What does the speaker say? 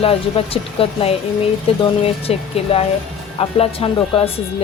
अजिबात चिटकत नाही. मी इथे 2 वेळेस चेक केलं आहे. आपला छान ढोकळा शिजले.